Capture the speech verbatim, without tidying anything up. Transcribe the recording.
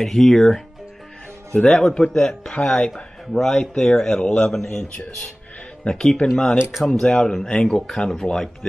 Here. So that would put that pipe right there at eleven inches. Now keep in mind it comes out at an angle kind of like